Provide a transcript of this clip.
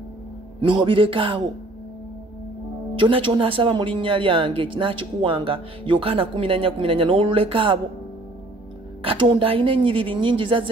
N'obirekaawo. Kyonna ky'onaasaba mu linnya lyange n'akikuwanga, Yokaana 14:14, n'olulekaabo. Katonda alina ennyiriri nnyingi zazze.